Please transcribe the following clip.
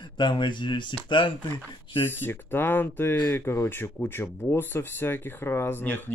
Там эти сектанты всякие. Сектанты, короче, куча боссов всяких разных. Нет,